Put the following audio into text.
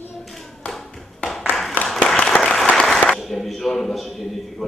Verso chi ha bisogno, verso chi è in difficoltà.